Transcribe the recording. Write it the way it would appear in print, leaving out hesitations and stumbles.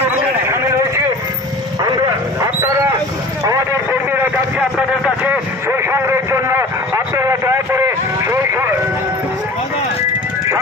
সামিল হয়েছি। আপনারা আমাদের কর্মীরা যাচ্ছে আপনাদের কাছে সই সংগ্রহের জন্য, আপনারা দয়া করে সই।